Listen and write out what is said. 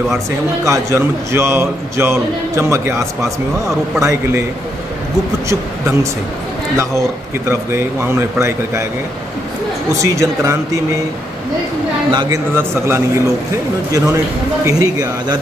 परिवार से हैं। उनका जन्म जौल चंबा के आसपास में हुआ और वो पढ़ाई के लिए गुपचुप ढंग से लाहौर की तरफ गए, वहाँ उन्होंने पढ़ाई करके आए गए। उसी जनक्रांति में नागेंद्र दत्त सकलानी ये लोग थे जिन्होंने टिहरी के आज़ादी।